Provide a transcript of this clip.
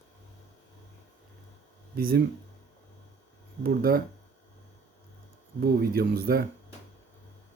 Bizim burada bu videomuzda.